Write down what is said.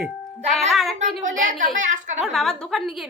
এলা আরেকটা নিয়ে মোর বাবার দোকান নিগে।